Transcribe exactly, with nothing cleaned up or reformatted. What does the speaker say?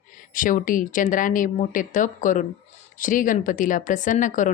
शेवटी चंद्राने मोठे तप करून श्री गणपतीला प्रसन्न करून.